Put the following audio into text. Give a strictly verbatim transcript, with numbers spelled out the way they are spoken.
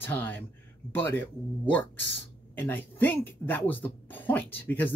Time, but it works. And I think that was the point, because